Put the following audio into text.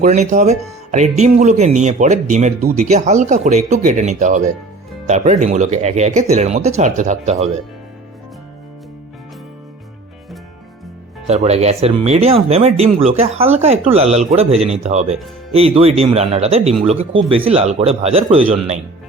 করে নিতে হবে। আর এই ডিমগুলোকে নিয়ে পরে ডিমের দুদিকে হালকা করে একটু কেটে নিতে হবে। তারপরে ডিমগুলোকে একে একে তেলের মধ্যে ছাড়তে থাকতে হবে। তারপরে গ্যাসের মিডিয়াম ফ্লেমে ডিমগুলোকে হালকা একটু লাল লাল করে ভেজে নিতে হবে। এই দই ডিম রান্নাটাতে ডিমগুলোকে খুব বেশি লাল করে ভাজার প্রয়োজন নেই।